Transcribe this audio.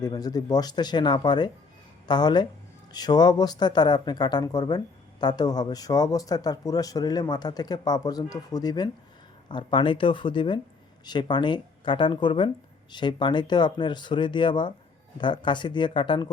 দিবেন। যদি বসতে সে না পারে তাহলে শোয়া অবস্থায় তারা আপনি কাটান করবেন, তাতেও হবে। শোয়া অবস্থায় তার পুরো শরীরে মাথা থেকে পা পর্যন্ত ফু দিবেন, আর পানিতেও ফু দিবেন, সেই পানি কাটান করবেন, সেই পানিতেও আপনার ছুরি দিয়া বা কাঁচি দিয়ে কাটান।